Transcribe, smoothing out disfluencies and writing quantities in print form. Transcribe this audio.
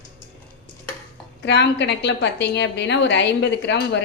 Gram கணக்கில் பார்த்தீங்க அப்படின்னா ஒரு 50 கிராம் வரும்.